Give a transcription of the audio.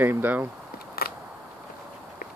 Came down.